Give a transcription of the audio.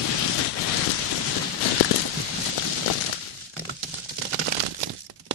(no speech)